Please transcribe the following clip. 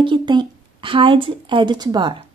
Aqui tem Hide Edit Bar.